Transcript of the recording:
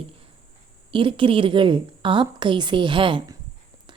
இருக்கிறீர்கள்? App கைசே high.